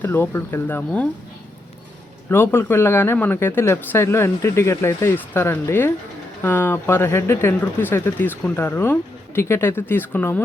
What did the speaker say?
లోపలికి వెళ్దాము. లోపలికి వెళ్ళగానే మనకైతే లెఫ్ట్ సైడ్లో ఎంట్రీ టికెట్లు అయితే ఇస్తారండి. Per head 10 rupees అయితే తీసుకుంటారు. టికెట్ అయితే తీసుకున్నాము.